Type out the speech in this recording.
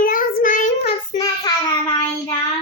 Yazmayı mısın?